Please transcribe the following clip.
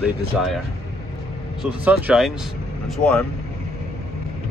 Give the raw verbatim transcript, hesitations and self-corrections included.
They desire. So if the sun shines and it's warm,